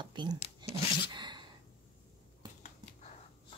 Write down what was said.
Ping.